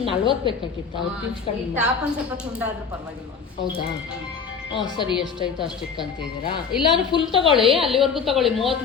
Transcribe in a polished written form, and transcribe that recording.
40 ಬೇಕಾಗಿತ್ತು, 10 ಇಂಚ್ ಕಡಿಮೆ. ಟಾಪ್ ಒಂದ್ ಸ್ವಲ್ಪ ತುಂಡಾದ್ರೂ ಪರವಾಗಿಲ್ಲ. ಹೌದಾ? ಹಾಂ, ಸರಿ. ಎಷ್ಟಾಯ್ತು ಅಷ್ಟು ಇಕ್ಕಂತಿದ್ದೀರಾ? ಇಲ್ಲಾಂದ್ರೆ ಫುಲ್ ತಗೊಳ್ಳಿ, ಅಲ್ಲಿವರೆಗೂ ತಗೊಳ್ಳಿ, 30.